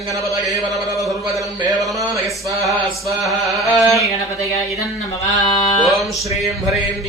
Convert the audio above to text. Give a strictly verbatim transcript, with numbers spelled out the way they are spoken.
గణపతయే వరవరద సర్వజనం మే వరమానయ స్వాహా స్వాహా. లక్ష్మీ గణపతయ ఇదం నమః. ఓం శ్రీం హ్రీం.